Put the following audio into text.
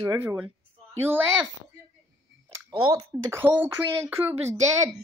Everyone, you left. All the whole Kreena crew is dead.